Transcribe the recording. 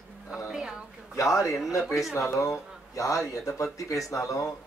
யார் என்ன பேசினாலும், யார் எதை பத்தி பேசினாலும்.